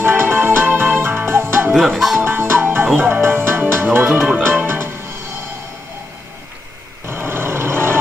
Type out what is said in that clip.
腕試しか。おう、望むところだ。